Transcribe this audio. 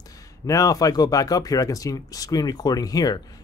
Now if I go back up here, I can see screen recording here.